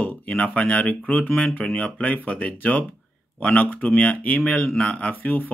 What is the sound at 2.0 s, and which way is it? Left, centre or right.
Speech, left.